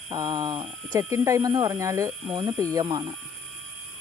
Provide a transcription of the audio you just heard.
Check in time എന്ന് പറഞ്ഞാൽ 3 PM ആണ്.